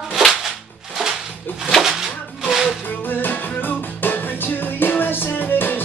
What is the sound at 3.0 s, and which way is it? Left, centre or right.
Music, left.